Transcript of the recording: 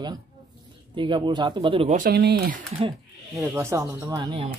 Kan 31 berarti udah gosong ini. Ini udah gosong teman-teman. Ini yang